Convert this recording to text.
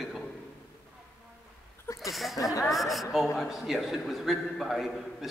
Oh, yes, it was written by